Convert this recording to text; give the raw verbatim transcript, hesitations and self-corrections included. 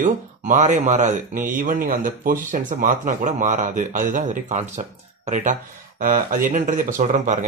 மாறவே மாறாது. நீங்கள் ஈவன் நீங்கள் அந்த பொசிஷன்ஸை மாற்றினா கூட மாறாது. அதுதான் அதோடைய கான்செப்ட், ரைட்டா? அது என்னன்றது இப்போ சொல்கிறேன் பாருங்க.